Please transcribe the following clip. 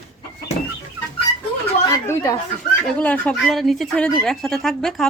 আর দুইটা আছে, এগুলো সবগুলো নিচে ছেড়ে দিব, একসাথে থাকবে।